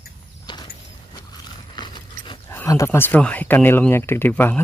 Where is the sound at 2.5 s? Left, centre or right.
Centre.